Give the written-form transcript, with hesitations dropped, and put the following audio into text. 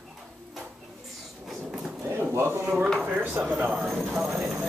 Hey, welcome to World Affairs Seminar.